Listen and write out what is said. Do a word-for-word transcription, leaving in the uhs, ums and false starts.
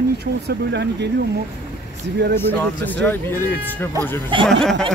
Hiç olsa böyle hani geliyor mu? Sizi bir ara böyle Şu an mesela getirecek. bir yere yetişme projemiz var.